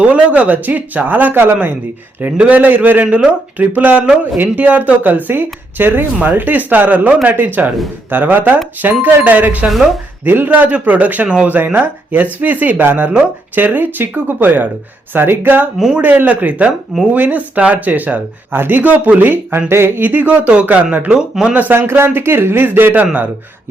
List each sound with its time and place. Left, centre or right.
0.0 s speech: right
9.6 s speech: centre
10.2 s speech: right
21.2 s speech: centre
21.5 s speech: right
21.8 s speech: right